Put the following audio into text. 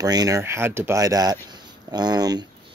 brainer. Had to buy that.